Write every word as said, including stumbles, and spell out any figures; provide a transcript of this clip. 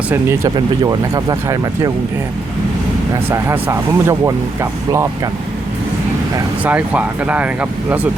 เส้นนี้จะเป็นประโยชน์นะครับ ถ้าใครมาเที่ยวกรุงเทพ นะสาย ห้าสิบสามเพราะมันจะวนกลับรอบกัน นะซ้ายขวาก็ได้นะครับ แล้วสุด